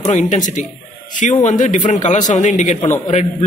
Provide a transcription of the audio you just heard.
அப்புறம் intensity. Hugh வந்து different கலர்ஸை வந்து இண்டிகேட் பண்ணும். ரெட்,